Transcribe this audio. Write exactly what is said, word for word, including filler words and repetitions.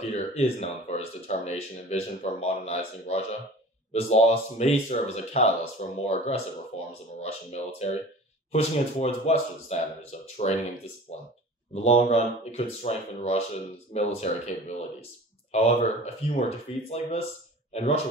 Peter is known for his determination and vision for modernizing Russia. This loss may serve as a catalyst for more aggressive reforms of the Russian military, pushing it towards Western standards of training and discipline. In the long run, it could strengthen Russian military capabilities. However, a few more defeats like this, and Russia